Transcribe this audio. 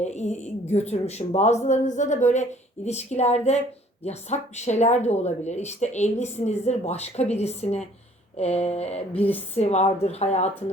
götürmüşüm. Bazılarınızda da böyle ilişkilerde yasak bir şeyler de olabilir. İşte evlisinizdir, başka birisi vardır hayatınızda.